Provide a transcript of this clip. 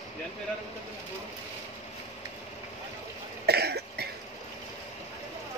Yan, pera rin ito.